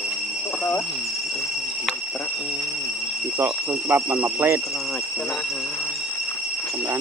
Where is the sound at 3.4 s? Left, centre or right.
Right.